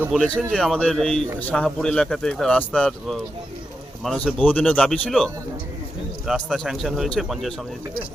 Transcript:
বলেছেন যে আমাদের এই শাহপুর এলাকাতে একটা রাস্তার মানুষের বহুদিনের দাবি ছিল, রাস্তা স্যাংশন হয়েছে পঞ্চায়েত সমিতি থেকে।